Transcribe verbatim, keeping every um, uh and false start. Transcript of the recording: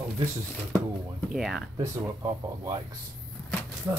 Oh, this is the cool one. Yeah. This is what Pawpaw likes. Look.